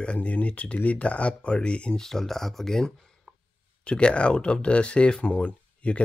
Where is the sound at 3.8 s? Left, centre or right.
Left.